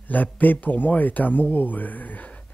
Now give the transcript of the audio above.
La paix, pour moi, est un mot.